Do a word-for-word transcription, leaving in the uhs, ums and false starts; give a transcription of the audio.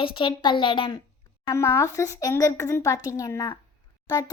Estate, Palladam. நம்ம office எங்கே இருக்குதுன்னு பார்த்தீங்கன்னா பத்து.